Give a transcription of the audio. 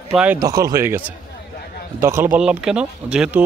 প্রায় দখল হয়ে গেছে। দখল বললাম কেন, যেহেতু